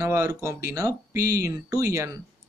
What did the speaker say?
என்னவா இருக்கும் அப்படின்னா P into N.